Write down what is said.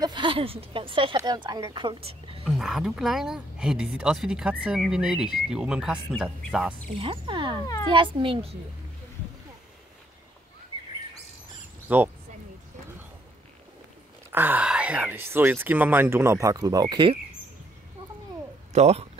Gefallen. Die ganze Zeit hat er uns angeguckt. Na, du Kleine? Hey, die sieht aus wie die Katze in Venedig, die oben im Kasten saß. Ja, sie heißt Minki. So. Ah, herrlich. So, jetzt gehen wir mal in den Donaupark rüber, okay? Doch.